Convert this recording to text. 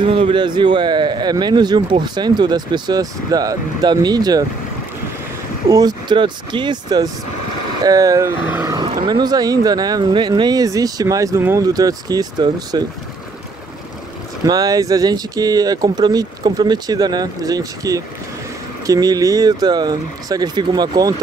No Brasil é menos de 1% das pessoas da mídia. Os trotskistas é menos ainda, né? Nem existe mais no mundo trotskista, não sei. Mas a gente que é comprometida, né? A gente que milita, sacrifica uma conta.